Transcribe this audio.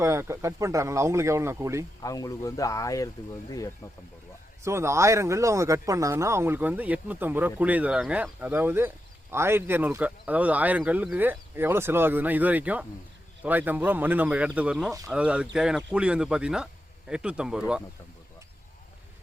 Cut பண்ணுறாங்களா, அவங்களுக்கு எவ்வளோண்ணா கூலி? அவங்களுக்கு வந்து 1000த்துக்கு வந்து 850 ரூபா. ஸோ அந்த 1000 கல் அவங்க கட் பண்ணாங்கன்னா அவங்களுக்கு வந்து 850 ரூபா கூலியே தராங்க. அதாவது 1200 அதாவது 1000 கல்லுக்கு எவ்வளோ செலவாகுதுன்னா இது வரைக்கும் 950 ரூபா மண்ணு நம்ம இடத்துக்கு வரணும். அதாவது அதுக்கு தேவையான கூலி வந்து பார்த்தீங்கன்னா 850 ரூபா. 850 ரூபா.